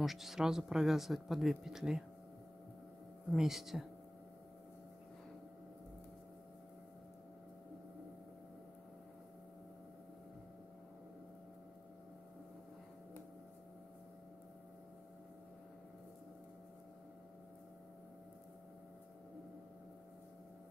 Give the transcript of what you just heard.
Можете сразу провязывать по 2 петли вместе.